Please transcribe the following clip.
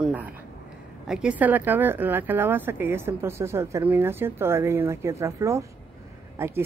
Nada. Aquí está la calabaza que ya está en proceso de terminación. Todavía hay una aquí otra flor. Aquí.